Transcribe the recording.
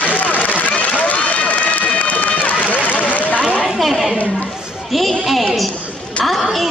Line 7, DH,